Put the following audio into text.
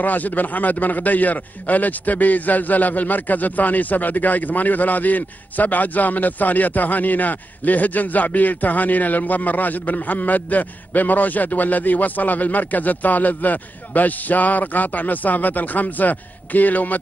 راشد بن حمد بن غدير الاجتبي زلزلة في المركز الثاني 7 دقائق 38 7 أجزاء من الثانية. تهانينا لهجن زعبيل، تهانينا للمضمر راشد بن محمد بن مروشد، والذي وصل في المركز الثالث بشار قاطع مسافة 5 كيلو.